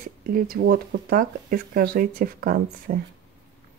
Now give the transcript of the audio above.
Лить водку так и скажите в конце.